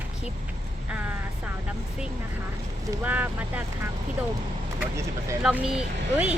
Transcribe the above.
คลิป สาวดัมซิ่งนะคะ หรือว่ามาจากทางพี่ดม ลด 20% เรามีอุ้ย